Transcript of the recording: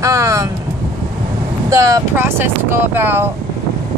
The process to go about.